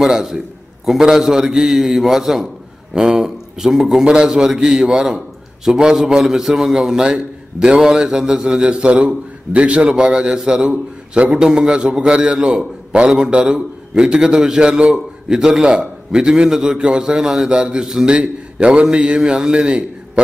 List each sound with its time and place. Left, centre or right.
0.0 s a man's voice: centre
4.0 s a man's voice: centre